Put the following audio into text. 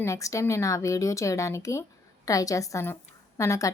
Next time నేను ఆ video చేయడానికి ట్రై చేస్తాను. మన.